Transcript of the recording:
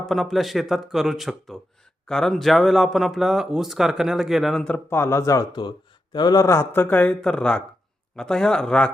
आपण आपल्या शेतात करूच शकतो. कारण ज्यावेळेला आपण आपल्या ऊस कारखान्याला गेल्यानंतर पाला जाळतो, त्यावेळेला राहतं काय तर राख. आता ह्या राख.